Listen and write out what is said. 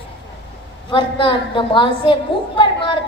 वरना नमाजें मुंह पर मार।